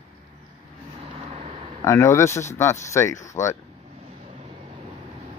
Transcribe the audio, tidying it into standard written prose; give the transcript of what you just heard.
I know this is not safe, but.